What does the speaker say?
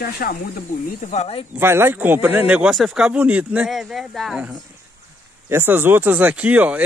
Acha a muda bonita, vai lá e compra. Vai lá e compra, né? O negócio é ficar bonito, né? É verdade. Uhum. Essas outras aqui, ó,